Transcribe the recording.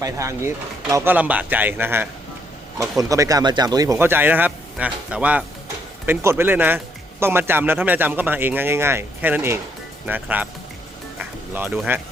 ลายทางอย่างนี้ เราก็ลำบากใจนะฮะ บางคนก็ไม่กล้ามาจำตรงนี้ผมเข้าใจนะครับนะแต่ว่า เป็นกฎไว้เลยนะ ต้องมาจำนะถ้าไม่จำก็มาเองง่ายๆ แค่นั้นเองนะครับ อ่ะรอดูฮะ